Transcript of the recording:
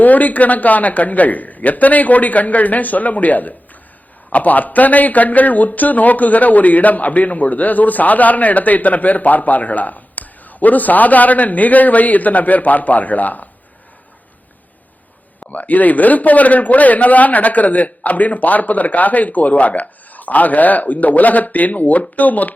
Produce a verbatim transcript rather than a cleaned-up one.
கோடிக்கணக்கான கண்கள், எத்தனை கோடி கண்கள்னே சொல்ல முடியாது. அப்ப அத்தனை கண்கள் உற்று நோக்குகிற ஒரு இடம் அப்படின்னும் பொழுது அது ஒரு சாதாரண இடத்தை இத்தனை பேர் பார்ப்பார்களா? ஒரு சாதாரண நிகழ்வை இத்தனை பேர் பார்ப்பார்களா? இதை வெறுப்பவர்கள் கூட என்னதான் நடக்கிறது அப்படின்னு பார்ப்பதற்காக இதுக்கு வருவாங்க. ஆக இந்த உலகத்தின் ஒட்டுமொத்த